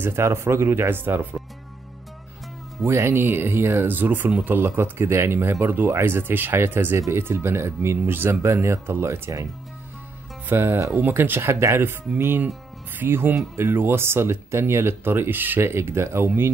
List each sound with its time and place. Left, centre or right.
0.0 s speech: right
2.8 s speech: right
4.6 s speech: right
10.5 s speech: right